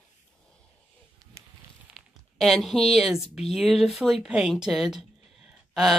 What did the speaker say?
And he is beautifully painted.